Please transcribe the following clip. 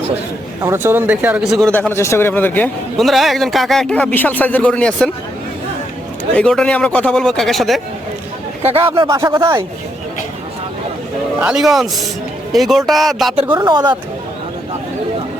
আমরা চলুন দেখে আরো কিছু গরু দেখানোর চেষ্টা করি আপনাদেরকে। বন্ধুরা, একজন কাকা একটা বিশাল সাইজের গরু নিয়ে আসছেন। এই গরুটা নিয়ে আমরা কথা বলবো কাকার সাথে। কাকা, আপনার বাসা কোথায়? আলীগঞ্জ। এই গরুটা দাঁতের গরু না অদাঁত?